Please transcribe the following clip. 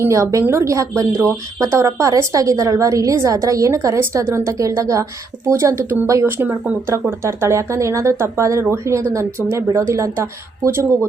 ಬೆಂಗಳೂರಿಗೆ ಯಾಕೆ ಬಂದರು ಮತ್ತು ಅವರಪ್ಪ ಅರೆಸ್ಟ್ ಆಗಿದ್ದಾರಲ್ವ, ರಿಲೀಸ್ ಆದ್ರೆ ಏನಕ್ಕೆ ಅರೆಸ್ಟ್ ಆದರು ಅಂತ ಕೇಳಿದಾಗ ಪೂಜಾ ಅಂತೂ ತುಂಬ ಯೋಚನೆ ಮಾಡ್ಕೊಂಡು ಉತ್ತರ ಕೊಡ್ತಾ ಇರ್ತಾಳೆ. ಯಾಕಂದರೆ ಏನಾದರೂ ತಪ್ಪಾದರೆ ರೋಹಿಣಿ ಅಂತೂ ನಾನು ಸುಮ್ಮನೆ ಬಿಡೋದಿಲ್ಲ ಅಂತ ಪೂಜಂಗೂ.